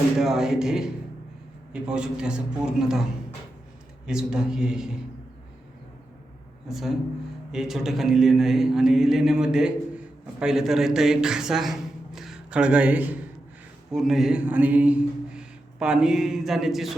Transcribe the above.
इथं आहेत. हे हे पाहू शकते असं पूर्णतः. हे सुद्धा हे हे असं हे छोटेखानी लेणं आहे. आणि लेण्यामध्ये पाहिलं तर इथं एक असा खळगा आहे पूर्ण हे आणि पाणी जाण्याची.